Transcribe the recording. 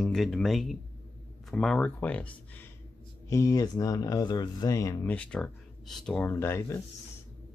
Good to me for my request. He is none other than Mr. Storm Davis.